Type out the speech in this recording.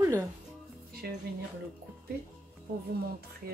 Je vais venir le couper pour vous montrer.